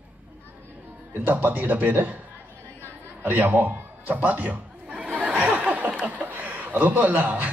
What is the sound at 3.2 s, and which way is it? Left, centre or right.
Speech, right.